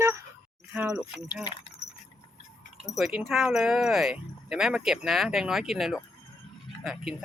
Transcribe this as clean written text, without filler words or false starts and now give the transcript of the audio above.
กินข้าวลูกกินข้าว คนสวยกินข้าวเลย เดี๋ยวแม่มาเก็บนะ แดงน้อยกินเลยลูก อ่ะกิน